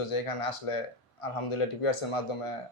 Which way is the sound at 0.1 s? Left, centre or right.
Left.